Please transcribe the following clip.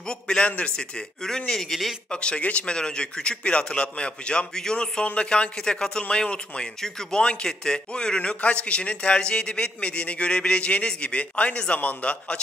Çubuk Blender seti. Ürünle ilgili ilk bakışa geçmeden önce küçük bir hatırlatma yapacağım. Videonun sonundaki ankete katılmayı unutmayın. Çünkü bu ankette bu ürünü kaç kişinin tercih edip etmediğini görebileceğiniz gibi aynı zamanda